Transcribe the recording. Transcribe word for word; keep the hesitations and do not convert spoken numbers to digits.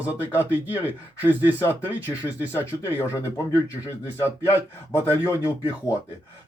Затикати діри шістдесят три чи шістдесят чотири, я вже не пам'ятаю, чи шістдесят п'ять батальйонів піхоти.